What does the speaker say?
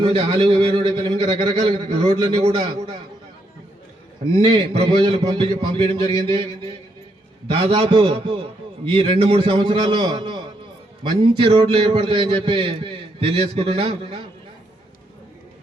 నుండి హాలివే రోడ్ అయితే ఇంకా రకరకాల రోడ్లన్నీ కూడా అన్ని ప్రపోజల్ పంపించడం జరిగింది. దాదాపు ఈ 2-3 సంవత్సరాల్లో మంచి రోడ్లు ఏర్పడతాయని చెప్పి తెలియజేసుకుంటున్నా.